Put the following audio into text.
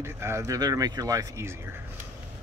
They're there to make your life easier.